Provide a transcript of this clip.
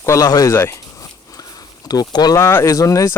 কলা হয়ে যায়। তো কলা এজন্যই।